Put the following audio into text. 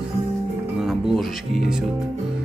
На обложечке есть вот.